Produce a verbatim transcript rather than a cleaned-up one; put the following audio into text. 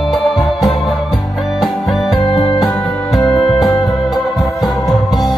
(no speech)